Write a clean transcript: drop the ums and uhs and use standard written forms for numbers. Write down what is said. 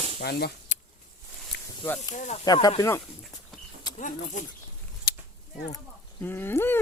หวานบ่ สวด แซ่บครับพี่น้อง